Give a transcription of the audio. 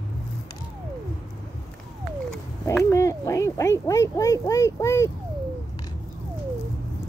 Wait a minute. Wait, wait, wait, wait, wait, wait.